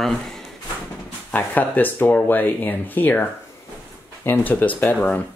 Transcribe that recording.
I cut this doorway in here into this bedroom.